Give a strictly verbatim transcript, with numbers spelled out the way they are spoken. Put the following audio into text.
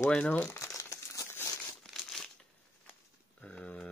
Bueno.